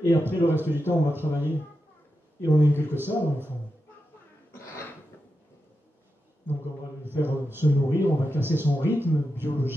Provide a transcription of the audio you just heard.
Et après, le reste du temps, on va travailler. Et on inculque ça à l'enfant. Donc on va le faire se nourrir, on va casser son rythme biologique.